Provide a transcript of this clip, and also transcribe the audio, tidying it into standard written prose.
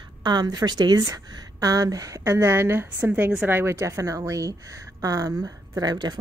The first days. And then some things that I would definitely